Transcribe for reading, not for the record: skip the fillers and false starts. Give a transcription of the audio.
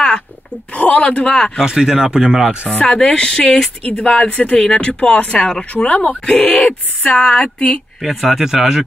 U 1:30. Kao što ide napolje mrak sada. Sada je 6:23, znači 6:30 računamo. 5 sati. 5 sati je tražio.